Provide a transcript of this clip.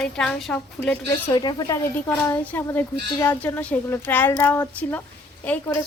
Trunk সব খুলে টুলে সোয়েটার ফোয়েটার রেডি করা হয়েছে আমাদের ঘুরতে যাওয়ার জন্য, সেগুলো ট্রায়াল দেওয়া হচ্ছিল। এই করে।